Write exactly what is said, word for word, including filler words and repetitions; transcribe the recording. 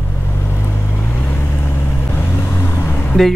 There you